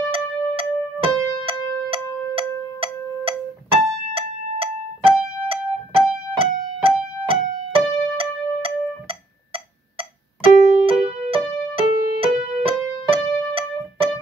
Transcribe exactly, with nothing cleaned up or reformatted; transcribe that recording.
(no speech)